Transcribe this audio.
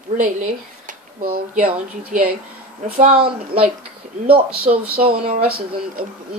Lately, well, yeah, on GTA, and I found like lots of stolen RSs and